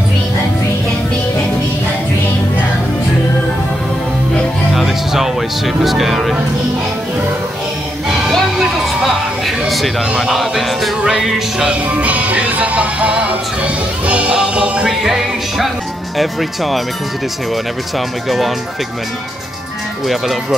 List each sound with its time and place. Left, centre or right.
4.7 s music: centre
8.3 s music: centre
11.6 s music: centre
15.0 s music: centre
17.9 s music: centre